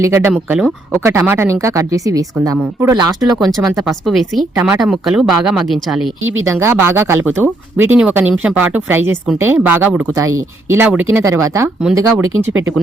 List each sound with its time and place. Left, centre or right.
0.0 s speech: centre
3.2 s a woman's voice: centre
6.2 s speech: right
6.5 s speech: centre